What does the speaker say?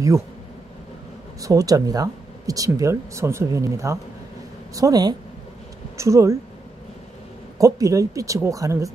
유 소자입니다. 삐친별 손수변입니다. 손에 줄을 고삐를 삐치고 가는